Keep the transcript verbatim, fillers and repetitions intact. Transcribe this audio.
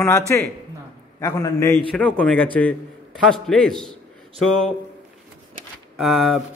আছে? এখন আর নেই, সেটাও কমে গেছে। থার্স্টলেস। সো।